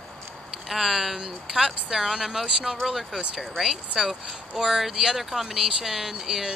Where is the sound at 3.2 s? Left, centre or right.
Right.